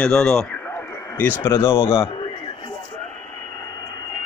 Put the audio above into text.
Dodo ispred ovoga.